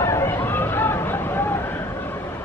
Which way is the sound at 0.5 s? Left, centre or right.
Left.